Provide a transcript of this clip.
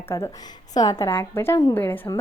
ಹಾಕೋದು. ಸೊ ಆ ಥರ ಹಾಕ್ಬಿಟ್ಟು ಅವ್ನಿಗೆ ಬೇಳೆ ಸಾಂಬಾರು.